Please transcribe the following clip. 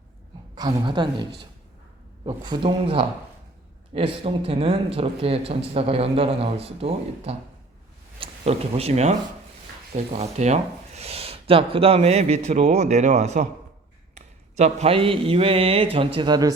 가능하다는 얘기죠. 구동사의 수동태는 저렇게 전치사가 연달아 나올 수도 있다. 그렇게 보시면 될 것 같아요. 자, 그 다음에 밑으로 내려와서 자, by 이외의 전치사를